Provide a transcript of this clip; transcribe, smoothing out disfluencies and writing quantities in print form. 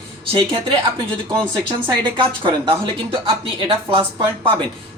সেই ক্ষেত্রে আপনি যদি কনস্ট্রাকশন সাইডে কাজ করেন, তাহলে কিন্তু আপনি এটা প্লাস পয়েন্ট পাবেন।